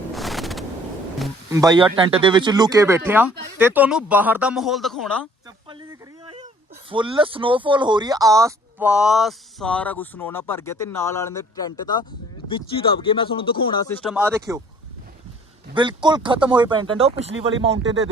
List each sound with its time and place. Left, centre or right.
0.1 s a sound: centre
1.2 s speech: centre
5.6 s speech: centre
15.7 s speech: centre